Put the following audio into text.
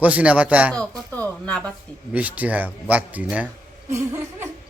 কষি না পাতা। কত কত না বাড়তি। 20 টাকা বাড়তি না।